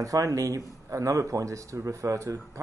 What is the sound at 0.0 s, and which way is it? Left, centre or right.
Speech, right.